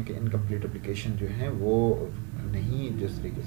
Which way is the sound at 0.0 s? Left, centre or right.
Centre.